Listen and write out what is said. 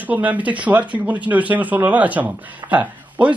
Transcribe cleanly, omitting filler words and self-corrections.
Olmayan bir tek şu var. Çünkü bunun içinde ÖSYM soruları var, açamam. O yüzden.